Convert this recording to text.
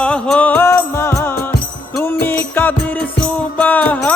রহমান, তুমি কাদির সুবাহান।